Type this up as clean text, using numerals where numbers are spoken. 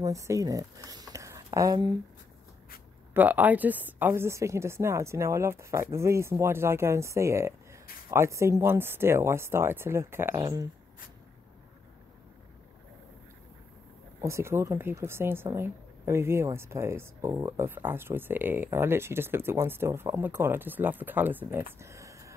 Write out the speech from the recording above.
Anyone's seen it. But I was just thinking just now, do you know, I love the fact, the reason why did I go and see it? I'd seen one still. I started to look at, what's it called when people have seen something? A review, I suppose, or of Asteroid City. And I literally just looked at one still and I thought, oh my God, I just love the colours in this.